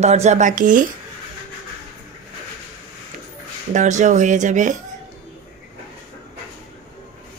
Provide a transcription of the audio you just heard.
দরজা বাকি, দরজাও হয়ে যাবে।